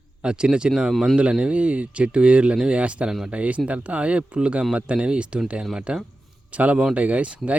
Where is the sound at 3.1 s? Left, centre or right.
Centre.